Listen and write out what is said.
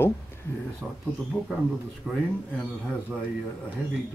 Yes, I put the book under the screen and it has a heavy